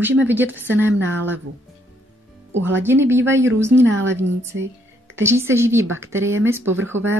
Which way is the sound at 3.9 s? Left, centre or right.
Right.